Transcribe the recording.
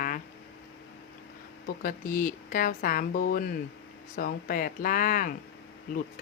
ปกติ 93 บน 28 ล่าง หลุด